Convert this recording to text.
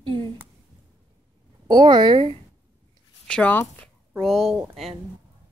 Or drop, roll, and.